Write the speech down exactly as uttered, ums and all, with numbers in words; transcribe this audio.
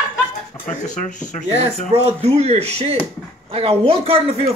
Effective search. Search the Yes, bro, do your shit. I got one card in the field.